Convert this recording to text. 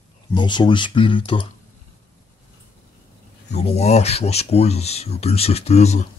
Não sou espírita. Eu não acho as coisas, eu tenho certeza.